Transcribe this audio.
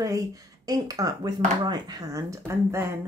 Ink up with my right hand and then